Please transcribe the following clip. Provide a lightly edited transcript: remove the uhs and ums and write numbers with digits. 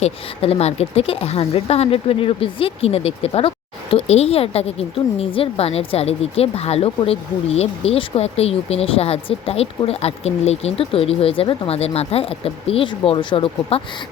তাহলে মার্কেট থেকে 100 বা 120 রুপিস দিয়ে কিনে দেখতে পারো। তো এই হেয়ারটাকে কিন্তু নিজের বানের চারিদিকে ভালো করে ঘুরিয়ে বেশ কয়েকটা ইউপিনের সাহায্যে টাইট করে আটকে নিলেই কিন্তু তৈরি হয়ে যাবে তোমাদের মাথায় একটা বেশ বড় সড়ো খোপা।